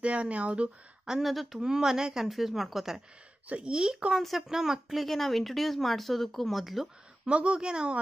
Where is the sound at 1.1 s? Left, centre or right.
Centre.